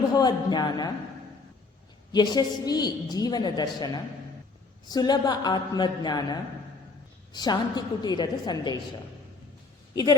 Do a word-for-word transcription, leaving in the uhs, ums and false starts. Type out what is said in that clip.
ಅನುಭವ ಜ್ಞಾನ, ಯಶಸ್ವಿ ಜೀವನ ದರ್ಶನ, ಸುಲಭ ಆತ್ಮಜ್ಞಾನ, ಶಾಂತಿ ಕುಟೀರದ ಸಂದೇಶ. ಇದರ.